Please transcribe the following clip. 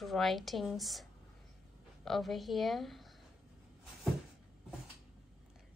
Writings over here.